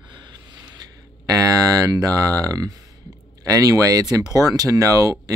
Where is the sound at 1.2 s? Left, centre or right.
Right.